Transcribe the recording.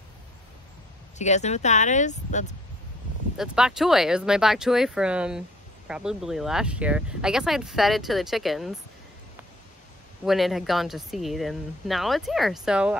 Do you guys know what that is? That's bok choy. It was my bok choy from probably last year. I guess I had fed it to the chickens when it had gone to seed, and now it's here. So